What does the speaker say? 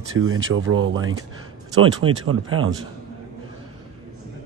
2-inch overall length. It's only 2,200 pounds.